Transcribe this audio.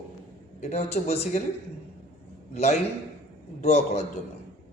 এটা হচ্ছে basically line draw করার জন্য।